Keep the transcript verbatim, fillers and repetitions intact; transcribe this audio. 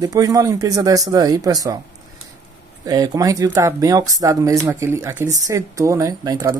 Depois de uma limpeza dessa daí, pessoal, é, como a gente viu que tava bem oxidado mesmo aquele, aquele setor, né, da entrada.